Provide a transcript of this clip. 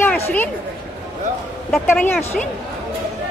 28 ده ب 28.